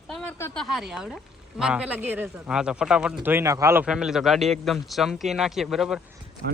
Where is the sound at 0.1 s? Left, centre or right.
Centre.